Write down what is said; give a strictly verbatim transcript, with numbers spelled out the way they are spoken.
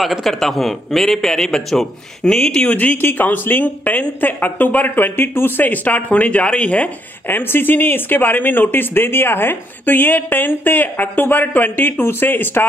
स्वागत करता हूं मेरे प्यारे बच्चों। नीट यूजी की counselling tenth October बाईस से स्टार्ट होने जा रही है। एमसीसी ने इसके बारे में नोटिस दे दिया है, तो ये टेंथ अक्टूबर बाईस से स्टार्ट।